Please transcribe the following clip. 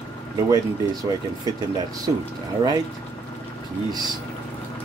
the wedding day so I can fit in that suit. All right? Peace.